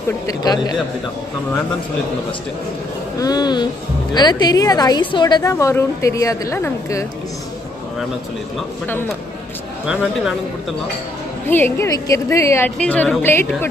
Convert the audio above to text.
கொடுத்துருக்காங்க. இது அப்படிதான் நம்ம வேண்டாம்னு சொல்லியிருக்கோம் ஃபர்ஸ்ட். ஆனா தெரியாது, ஐஸோட தான் வரும்னு தெரியாதுல்ல நமக்கு. வேண்டாம்னு சொல்லிருக்கலாம். பட் ஆமா, வேணாண்டி வேணாம்னு கொடுத்துடலாம். எங்க வைக்கிறது? அட்லீஸ்ட் ஒரு பிளேட்.